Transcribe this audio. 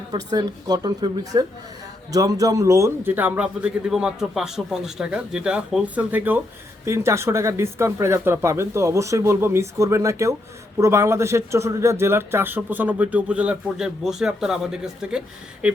100% cotton ফেব্রিক্সের জমজম loan, যেটা আমরা আপনাদেরকে দিব মাত্র 550 টাকা, যেটা হোলসেল থেকেও 300-400 টাকা ডিসকাউন্ট প্রাইস আপনারা পাবেন। তো অবশ্যই বলবো মিস করবেন না কেউ। পুরো বাংলাদেশের 64টা জেলার 495টি উপজেলার পর্যায়ে বসে আপনারা আমাদের কাছ থেকে এই